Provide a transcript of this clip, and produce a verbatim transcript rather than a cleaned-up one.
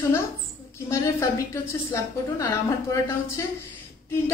না, খিমারের ফ্যাব্রিকটা হচ্ছে slab cotton, আর আমার পরাটা হচ্ছে প্রিন্ট।